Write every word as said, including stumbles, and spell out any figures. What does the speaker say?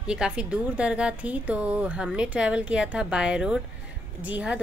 ये काफ़ी दूर दरगाह थी, तो हमने ट्रैवल किया था बाय रोड। जी हाँ।